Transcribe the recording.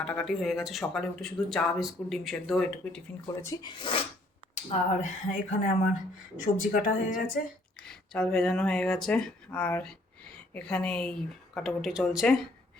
কাটাকাটি হয়ে গেছে। সকালে উঠে শুধু চা বিস্কুট ডিম সেদ্ধ এটুকুই টিফিন করেছি। আর এখানে আমার সবজি কাটা হয়ে গেছে, চাল ভেজানো হয়ে গেছে, আর এখানে এই কাটাকুটি চলছে।